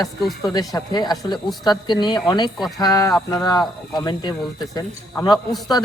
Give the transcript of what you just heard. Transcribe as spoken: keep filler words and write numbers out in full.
আজকে উস্তাদের সাথে। আসলে উস্তাদকে নিয়ে অনেক কথা আপনারা কমেন্টে বলতেছেন, আমরা উস্তাদ।